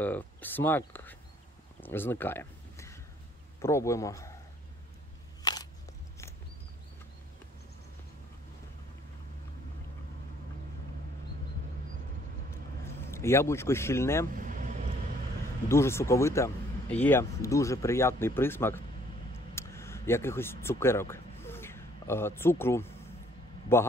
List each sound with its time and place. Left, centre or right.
0.0 s speech: centre
1.8 s a sound: centre
3.6 s speech: centre
5.4 s a sound: centre
12.8 s speech: centre
14.3 s vehicle: right
15.7 s speech: centre
19.5 s a sound: centre
23.7 s speech: centre